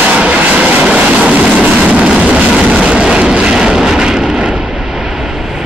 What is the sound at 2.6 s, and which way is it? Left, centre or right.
Vehicle, right.